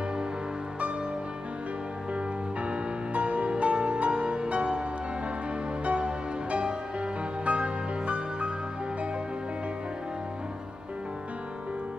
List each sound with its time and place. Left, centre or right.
2.1 s music: right
5.9 s music: right